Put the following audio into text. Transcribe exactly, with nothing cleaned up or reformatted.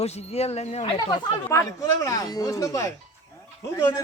রশি দিয়ে লাইনে। করে না বুঝলাম ভাই।